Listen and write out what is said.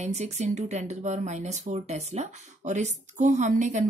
96 into 10 to the power -4 tesla, और इसको हमने।